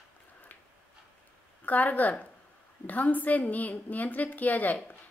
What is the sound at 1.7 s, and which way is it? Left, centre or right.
A woman's voice, left.